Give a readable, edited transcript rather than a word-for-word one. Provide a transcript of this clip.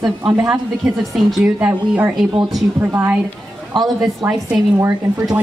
On behalf of the kids of St. Jude, that we are able to provide all of this life-saving work and for joining.